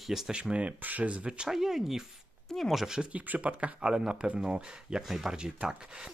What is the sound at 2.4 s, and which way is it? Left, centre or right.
Speech, centre.